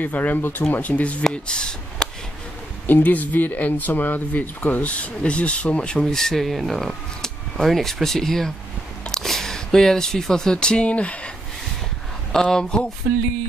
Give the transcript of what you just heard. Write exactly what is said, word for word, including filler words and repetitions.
If I ramble too much in these vids, in this vid and some of my other vids, because there's just so much for me to say, and uh, I won't express it here. So yeah, that's FIFA thirteen. Um, hopefully.